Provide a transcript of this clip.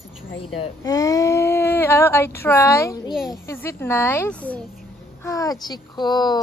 Try that. Hey, I try. Yes. Is it nice? Yes. Ah, Chico.